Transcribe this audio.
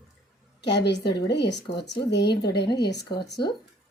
Cabbage తోటి కూడా చేసుకోవచ్చు, దేనితోటైనా చేసుకోవచ్చు.